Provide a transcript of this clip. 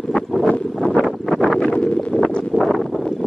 (no speech)